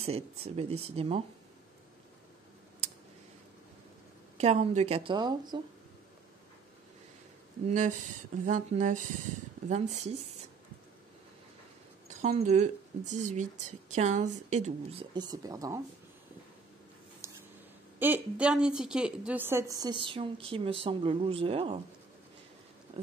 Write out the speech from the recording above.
7, ben décidément. 42, 14, 9, 29, 26, 32, 18, 15 et 12. Et c'est perdant. Et dernier ticket de cette session qui me semble loser.